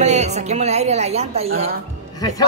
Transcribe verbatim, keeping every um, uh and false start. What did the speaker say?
Saquémosle aire a la llanta y... Ajá.